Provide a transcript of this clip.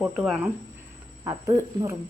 വേണം. അത്.